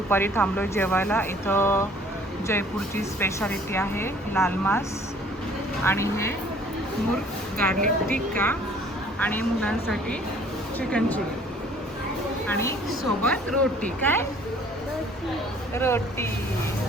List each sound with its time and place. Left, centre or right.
0.1 s speech: centre
5.8 s speech: centre
7.8 s speech: right
9.1 s speech: centre
12.5 s speech: centre
15.8 s speech: centre